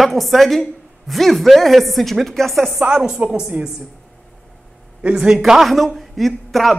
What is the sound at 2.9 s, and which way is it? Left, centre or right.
Speech, centre.